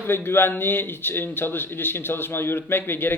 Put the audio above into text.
Ve güvenliği için ilişkin çalışma yürütmek ve gerek.